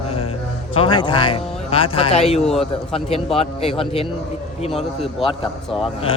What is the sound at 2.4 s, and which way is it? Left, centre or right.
Speech, centre.